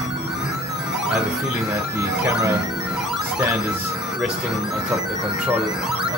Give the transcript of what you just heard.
I have a feeling that the camera stand is resting on top of the control.